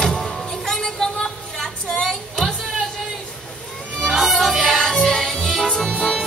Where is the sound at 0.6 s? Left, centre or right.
Centre.